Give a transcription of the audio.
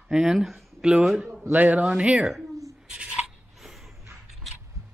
And glue it, lay it on here.